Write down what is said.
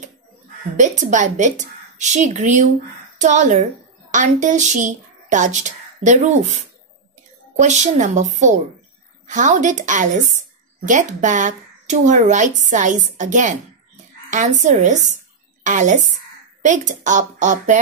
Bit by bit, she grew taller until she touched the roof. Question number 4. How did Alice get back to her right size again? Answer is, Alice picked up a pair